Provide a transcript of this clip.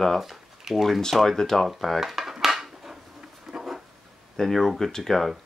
Up all inside the dark bag. Then you're all good to go.